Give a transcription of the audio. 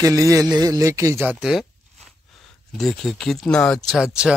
के लिए लेके जाते हैं। देखिए कितना अच्छा अच्छा।